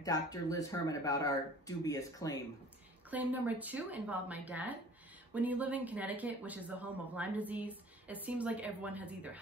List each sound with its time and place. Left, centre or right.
0.0 s speech: centre
3.1 s speech: centre